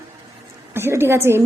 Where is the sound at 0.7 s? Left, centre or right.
Right.